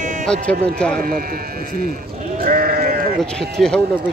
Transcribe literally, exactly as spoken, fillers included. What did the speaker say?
الثمن تاع الأرض؟ عشرين. باش خدتيها ولا باش؟